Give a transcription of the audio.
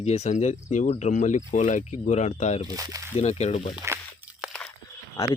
ಸಂಜೆ ನೀವು ಡ್ರಮ್ಮಲ್ಲಿ ಕೋಲು ಹಾಕಿ ಗೂರಾಡ್ತಾ ಇರಬೇಕು, ದಿನಕ್ಕೆ 2 ಬಾರಿ. ಆ ರೀತಿ.